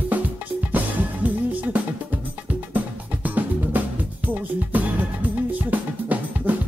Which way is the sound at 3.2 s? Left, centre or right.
Right.